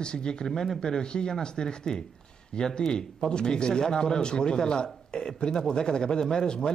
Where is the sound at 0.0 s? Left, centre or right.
Left.